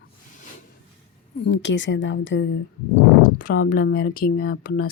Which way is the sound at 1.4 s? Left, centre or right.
Left.